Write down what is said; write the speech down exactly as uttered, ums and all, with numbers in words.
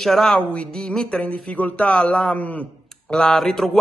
Shaarawy di mettere in difficoltà la, la retroguardia.